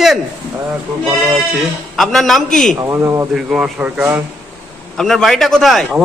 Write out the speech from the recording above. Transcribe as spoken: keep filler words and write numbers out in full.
হ্যাঁ, খুব ভালো আছি। আপনার নাম কি? আমার নাম অধীর কুমার সরকার। আপনার বাড়িটা কোথায়?